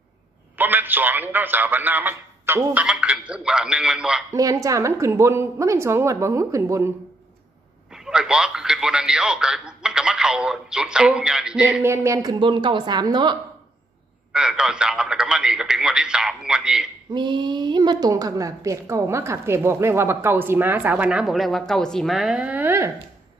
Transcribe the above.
บ่แม่นสองนี่เนาะ สาวบ้านนา มัน โอ้ แต่มันขึ้นเทิงว่าอันหนึ่งแม่นบ่ แม่นจ้า มันขึ้นบน บ่แม่นสองงวดบ่ หือ ขึ้นบน ไอ้บ่ ขึ้นบนอันเดียว ก็มันก็มาเข้า 03 โอ้ ของยานี่ แม่น แม่น แม่น ขึ้นบน 93 เนาะ เออ 93 แล้วก็มานี่ก็เป็นงวดที่สาม งวดนี้ มีมาตรงคักล่ะ 89 มาคักแท้ บอกเลยว่าบักเก้าสิมา สาวบ้านนาบอกเลยว่าเก้าสิมา